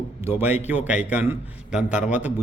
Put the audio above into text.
దుబాయ్కి ఒక ఐకాన్. దాని తర్వాత.